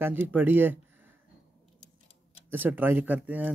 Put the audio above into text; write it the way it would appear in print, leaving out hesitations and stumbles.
कैंची पड़ी है, इसे ट्राई करते हैं।